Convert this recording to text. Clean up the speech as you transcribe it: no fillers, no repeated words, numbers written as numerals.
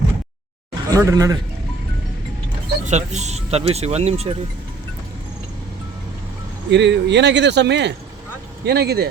ನೋಡ್ರಿ ನೋಡ್ರಿ sir, service ಒಂದು ನಿಮಿಷ ರೀ. ಇರಿ, ಏನಾಗಿದೆ ಸ್ವಾಮಿ? ಏನಾಗಿದೆ?